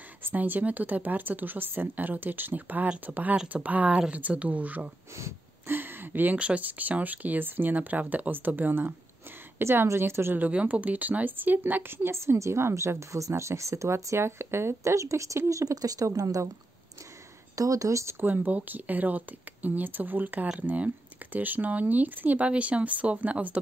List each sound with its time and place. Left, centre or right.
0.2 s speech: right
5.7 s a sound: right
6.3 s speech: right
9.6 s a woman's voice: right
10.5 s speech: right
11.9 s a woman's voice: right
13.1 s speech: right
15.8 s speech: right
17.8 s speech: right
18.2 s speech: right